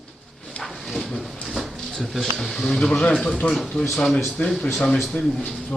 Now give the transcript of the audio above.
Це те, що Відображає той самий стиль.